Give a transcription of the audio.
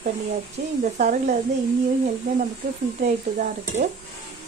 பண்ணியாச்சு. இந்த சரகுலேருந்து இன்னியும் எல்லாமே நமக்கு ஃபில்டர் ஆகிட்டு தான் இருக்குது.